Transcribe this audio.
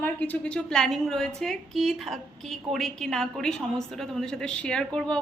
আমার কিছু কিছু প্ল্যানিং রয়েছে, কি করি কি না করি সমস্তটা তোমাদের সাথে শেয়ার করবো।